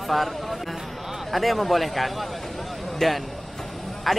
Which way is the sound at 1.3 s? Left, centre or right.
Centre.